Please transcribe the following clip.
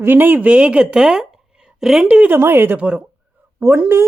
வினை வேகத்தை ரெண்டு விதமாக எழுத போகிறோம். ஒன்று,